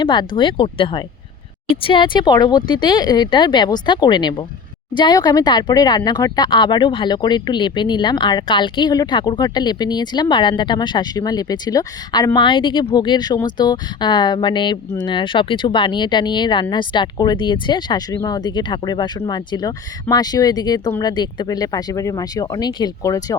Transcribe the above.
বাধ্য হয়ে করতে হয়। ইচ্ছে আছে পরবর্তীতে এটার ব্যবস্থা করে নেব। যাই হোক, আমি তারপরে রান্নাঘরটা আবারও ভালো করে একটু লেপে নিলাম। আর কালকেই হলো ঠাকুরঘরটা লেপে নিয়েছিলাম, বারান্দাটা আমার শাশুড়ি মা লেপেছিল। আর মা এদিকে ভোগের সমস্ত মানে সব কিছু বানিয়ে টানিয়ে রান্না স্টার্ট করে দিয়েছে। শাশুড়ি মা ওদিকে ঠাকুরের বাসন মাজছিল, মাসিও এদিকে তোমরা দেখতে পেলে পাশের বাড়ির মাসিও অনেক হেল্প করেছে।